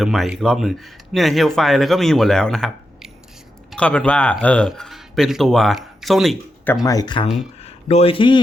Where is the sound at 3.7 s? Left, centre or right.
Centre.